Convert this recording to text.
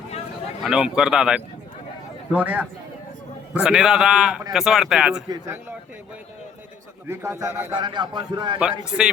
आणि ओमकार दादा आहेत. सनी दादा, कसं वाटतंय आज? विकासांना कारण आपण सुद्धा या ठिकाणी.